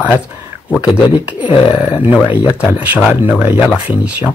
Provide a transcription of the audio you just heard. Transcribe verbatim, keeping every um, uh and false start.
وكذلك النوعية تاع الأشغال، النوعية la finition.